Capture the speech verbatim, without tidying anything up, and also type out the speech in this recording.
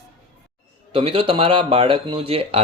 તો મિત્રો, તમારા બાળકનું જે